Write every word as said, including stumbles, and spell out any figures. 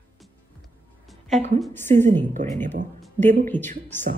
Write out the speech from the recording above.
এখন সিজনিং করে নেব। দেব কিছু সস।